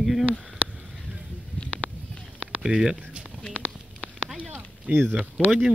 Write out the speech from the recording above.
Привет. И заходим.